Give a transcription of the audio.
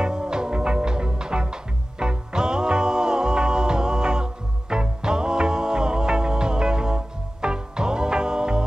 (no speech)